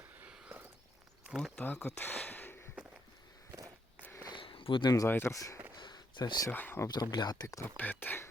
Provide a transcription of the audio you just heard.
Отак от. Будемо завтра це все обробляти, кропити.